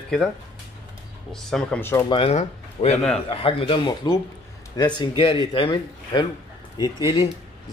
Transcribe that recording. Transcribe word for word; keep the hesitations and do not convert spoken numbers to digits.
كده السمكة ما شاء الله عينها، وهي تمام. الحجم ده المطلوب. ده سنجاري يتعمل حلو، يتقلي.